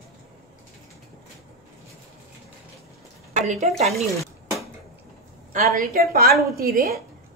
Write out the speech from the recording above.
அரை லிட்டர் தண்ணி ஊற்றி, அரை லிட்டர் பால் ஊற்றிடு.